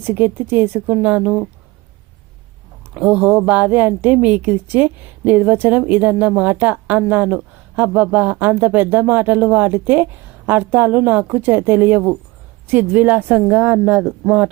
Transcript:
విసుగెత్తి చేసుకున్నాను. ఓహో, భార్య అంటే మీకిచ్చే నిర్వచనం ఇదన్నమాట అన్నాను. అబ్బబ్బా, అంత పెద్ద మాటలు వాడితే అర్థాలు నాకు తెలియవు చిద్విలాసంగా అన్నారు.